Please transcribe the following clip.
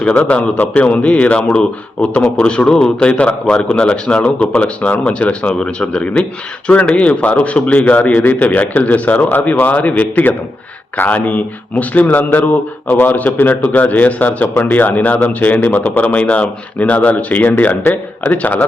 కదా, దానిలో తప్పే ఉంది, రాముడు ఉత్తమ పురుషుడు తదితర వారికి ఉన్న లక్షణాలు, గొప్ప లక్షణాలు, మంచి లక్షణాలు వివరించడం జరిగింది. చూడండి, ఫారూక్ షుబ్లీ గారు ఏదైతే వ్యాఖ్యలు చేశారో అవి వారి వ్యక్తిగతం. కానీ ముస్లింలందరూ వారు చెప్పినట్టుగా జేఎస్ఆర్ చెప్పండి, ఆ నినాదం చేయండి, మతపరమైన నినాదాలు చేయండి అంటే అది చాలా